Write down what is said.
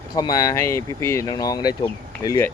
เข้ามาให้พี่ๆน้องๆได้ชมเรื่อยๆ